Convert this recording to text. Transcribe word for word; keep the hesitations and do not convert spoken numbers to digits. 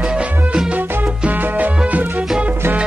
(no speech)